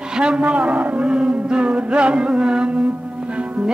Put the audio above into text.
Hemen duralım.